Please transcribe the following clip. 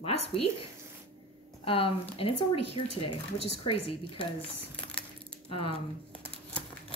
Last week. And it's already here today, which is crazy because